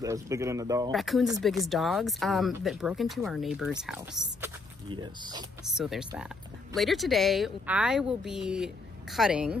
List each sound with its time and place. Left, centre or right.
0.0 s speech: centre
4.4 s speech: centre
5.8 s speech: centre